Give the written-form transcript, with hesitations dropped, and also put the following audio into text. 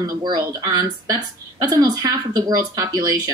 In the world are on, that's almost half of the world's population.